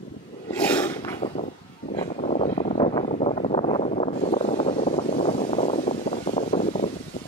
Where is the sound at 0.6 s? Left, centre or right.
Centre.